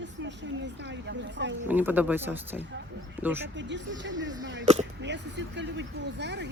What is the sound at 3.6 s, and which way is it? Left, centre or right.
Speech, right.